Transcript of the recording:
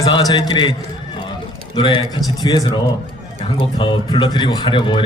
그래서 저희끼리 노래 같이 듀엣으로 한 곡 더 불러드리고 가려고.